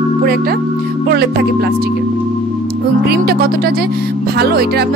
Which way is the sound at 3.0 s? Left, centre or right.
Right.